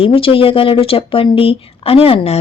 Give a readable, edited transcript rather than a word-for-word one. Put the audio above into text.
ఏమి చెయ్యగలడు చెప్పండి అని అన్నారు.